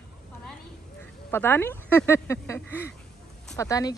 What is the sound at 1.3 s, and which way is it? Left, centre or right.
Speech, centre.